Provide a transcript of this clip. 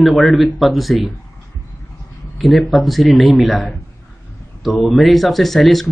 Awarded with Padmashri, किन्हें पद्मश्री नहीं मिला है? तो मेरे हिसाब से शैलेश।